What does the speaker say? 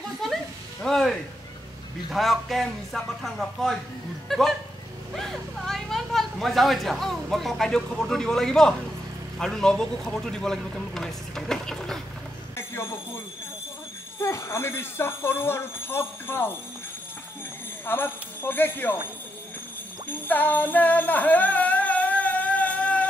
কৈছনে? ঐ, বিধায়কে মিছা কথা নকয়, বুৰ্বক। ইমান ভাল। মই যাওঁ এতিয়া, মই ককাইদেউক খবৰটো দিব লাগিব আৰু নবৌকো খবৰটো দিব লাগিব, তেওঁলোক ৰৈ আছে চাগে দেই। কিয় বকুল, আমি বিশ্বাস কৰো আৰু ঠগ খাওঁ, আমাক ঠগে কিয়? দানে নাহে।